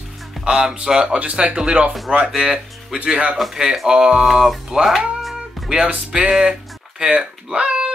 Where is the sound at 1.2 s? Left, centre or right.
Right.